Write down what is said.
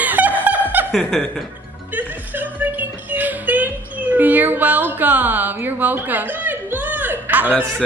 This is so freaking cute. Thank you. You're welcome. You're welcome. Oh my God, look. Oh, that's